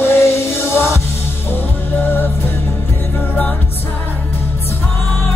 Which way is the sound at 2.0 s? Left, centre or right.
Left.